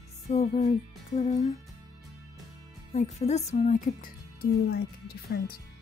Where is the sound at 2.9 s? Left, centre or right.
Left.